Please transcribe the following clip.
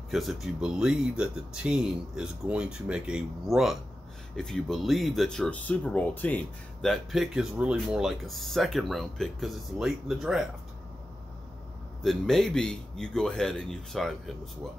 Because if you believe that the team is going to make a run, if you believe that you're a Super Bowl team, that pick is really more like a second round pick because it's late in the draft. Then maybe you go ahead and you sign him as well.